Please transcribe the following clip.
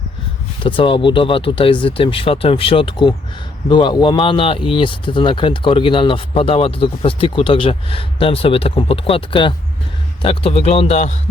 Ta cała budowa tutaj z tym światłem w środku była łamana i niestety ta nakrętka oryginalna wpadała do tego plastiku, także dałem sobie taką podkładkę. Tak to wygląda.